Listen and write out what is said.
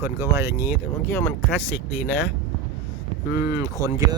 คนก็ว่าอย่างนี้ แต่ผมคิดว่ามันคลาสสิกดีนะ คนเยอะ